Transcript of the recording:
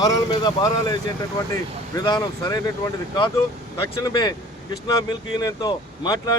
భారాల మీద భారాలు వేసేటటువంటి విధానం సరైనటువంటిది కాదు. తక్షణమే కృష్ణా మిల్క్ యూనియన్తో మాట్లాడి.